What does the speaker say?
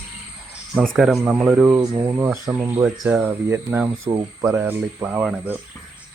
നമസ്കാരം. നമ്മളൊരു 3 വർഷം മുമ്പ് വെച്ച Vietnam super early പ്ലാവാണിത്.